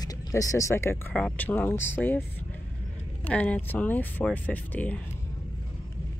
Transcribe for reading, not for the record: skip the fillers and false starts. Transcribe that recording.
This is like a cropped long sleeve, and it's only $4.50.